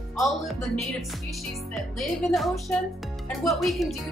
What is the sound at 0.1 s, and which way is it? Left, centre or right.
Speech, centre.